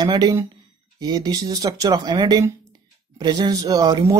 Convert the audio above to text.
Amidine, this is the structure of amidine. Presence remote.